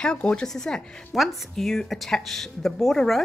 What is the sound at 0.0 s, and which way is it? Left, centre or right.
Speech, centre.